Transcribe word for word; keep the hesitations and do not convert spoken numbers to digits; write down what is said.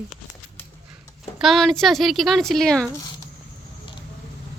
കാണിച്ചാ? ശരിക്കും കാണിച്ചില്ല.